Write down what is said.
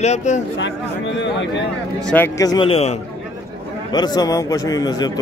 Bo'lyapti? 8 million aka. 8 million. Bir so'm ham qo'shmaymiz deb.